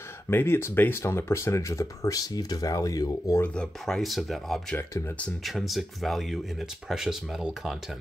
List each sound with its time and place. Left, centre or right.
0.3 s speech: left
3.4 s speech: centre